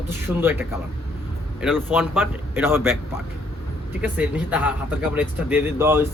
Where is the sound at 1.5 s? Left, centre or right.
Centre.